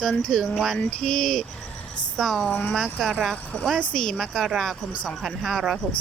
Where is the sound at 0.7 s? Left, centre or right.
Centre.